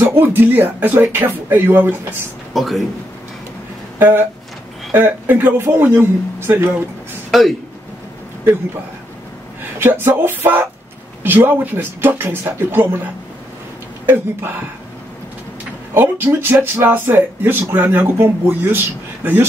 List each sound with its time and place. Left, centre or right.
0.0 s speech: right
2.5 s speech: centre
4.0 s speech: right
7.2 s speech: centre
9.8 s speech: right
15.9 s speech: right